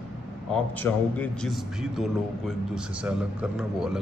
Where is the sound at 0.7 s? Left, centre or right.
Centre.